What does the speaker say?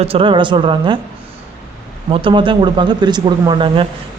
லட்ச ரூபா விலை சொல்கிறாங்க. மொத்தமாக தான் கொடுப்பாங்க, பிரித்து கொடுக்க மாட்டாங்க.